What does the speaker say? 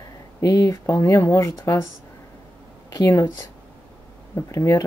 и вполне может вас кинуть, например,